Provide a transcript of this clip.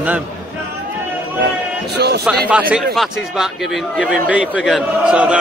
Them. Fatty's back giving beef again. So.